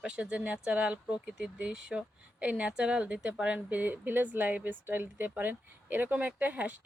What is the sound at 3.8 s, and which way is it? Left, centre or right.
Speech, right.